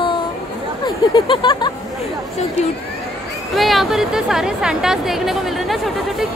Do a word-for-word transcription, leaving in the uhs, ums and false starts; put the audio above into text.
So cute. मैं यहाँ पर इतने सारे सांतास देखने को मिल रहे हैं ना, छोटे छोटे।